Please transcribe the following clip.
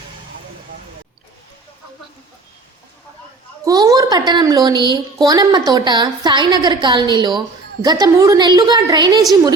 కోవూరు పట్టణంలోని కోనమ్మతోట సాయినగర్ కాలనీలో గత 3 నెలలుగా డ్రైనేజీ.